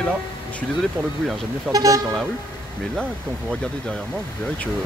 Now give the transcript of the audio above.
Là, je suis désolé pour le bruit, hein, j'aime bien faire du live dans la rue, mais là, quand vous regardez derrière moi, vous verrez que